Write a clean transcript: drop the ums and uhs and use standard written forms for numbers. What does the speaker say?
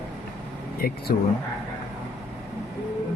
X 0.